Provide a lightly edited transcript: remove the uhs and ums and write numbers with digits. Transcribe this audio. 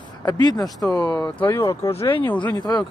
Обидно, что твое окружение уже не твое.